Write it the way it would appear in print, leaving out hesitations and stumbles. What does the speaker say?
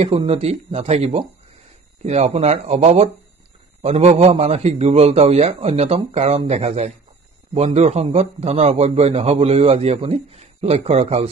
উন্নতি নাথাকিব। কিন্তু আপোনাৰ অবাবত অনুভৱ হোৱা মানসিক দুৰ্বলতাও ইয়াৰ অন্যতম কাৰণ দেখা যায়। বন্ধুৰ সংগত ধনৰ অপব্যয় নহ'বলৈও আজি আপুনি লক্ষ্য ৰখা উচিত।